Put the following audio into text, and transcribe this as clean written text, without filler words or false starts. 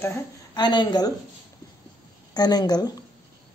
है। An angle.